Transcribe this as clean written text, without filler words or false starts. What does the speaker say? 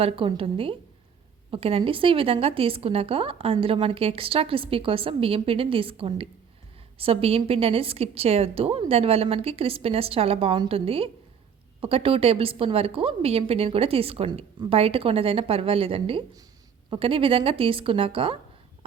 వరకు ఉంటుంది. ఓకేనండి. సో ఈ విధంగా తీసుకున్నాక అందులో మనకి ఎక్స్ట్రా క్రిస్పీ కోసం బియ్యం పిండిని తీసుకోండి. సో బియ్యం పిండి అనేది స్కిప్ చేయొద్దు, దానివల్ల మనకి క్రిస్పీనెస్ చాలా బాగుంటుంది. ఒక 2 టేబుల్ స్పూన్ వరకు బియ్యం పిండిని కూడా తీసుకోండి. బయట కొన్నదైనా పర్వాలేదండి. ఓకేనా. ఈ విధంగా తీసుకున్నాక